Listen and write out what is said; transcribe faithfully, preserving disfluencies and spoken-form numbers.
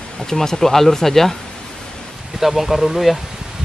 Cuma satu alur saja. Kita bongkar dulu ya.